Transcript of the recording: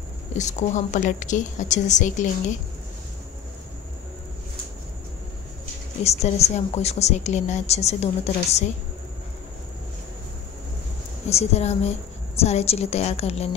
इसको हम पलट के अच्छे से सेक लेंगे। इस तरह से हमको इसको सेक लेना है अच्छे से दोनों तरफ से। इसी तरह हमें सारे चीले तैयार कर लेने।